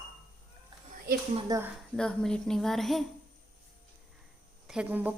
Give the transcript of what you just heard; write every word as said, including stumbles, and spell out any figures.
એકમાં દસ દસ મિનિટની વાર હે. થેગું.